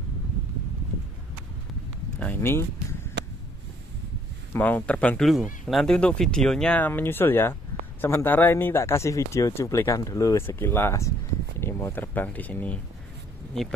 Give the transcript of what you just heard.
Nah, ini mau terbang dulu. Nanti untuk videonya menyusul ya. Sementara ini tak kasih video cuplikan dulu sekilas. Ini mau terbang di sini. Ini.